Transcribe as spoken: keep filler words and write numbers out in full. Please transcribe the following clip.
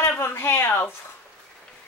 Of them have.